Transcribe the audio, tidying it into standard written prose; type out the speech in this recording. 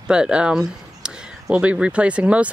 But we'll be replacing most